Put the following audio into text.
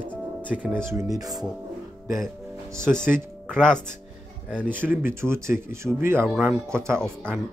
Thickness we need for the sausage crust, and it shouldn't be too thick. It should be around quarter of an